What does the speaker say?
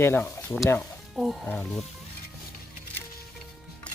แล้วสุดแล้ว โอ้ หลุด